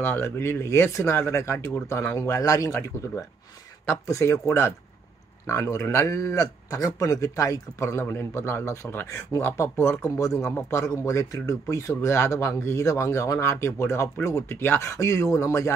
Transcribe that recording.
வெளியில் இயேசுநாதரை காட்டி கொடுத்தான். நான் உங்கள் எல்லாரையும் காட்டி கொடுத்துடுவேன். தப்பு செய்யக்கூடாது. நான் ஒரு நல்ல தகப்பனுக்கு தாய்க்கு பிறந்தவன் என்பதனால தான் சொல்கிறேன். உங்கள் அப்பா பிறக்கும்போது, உங்கள் அம்மா பிறக்கும் போதே திருடு, பொய் சொல்லு, அதை வாங்கு இதை வாங்கு, அவனை ஆட்டியை போடு, புள்ள கொடுத்துட்டியா, ஐயோ நம்ம.